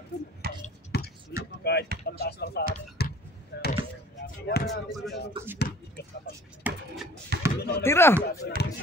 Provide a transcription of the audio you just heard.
Kahit pataas lang sa akin. Tira.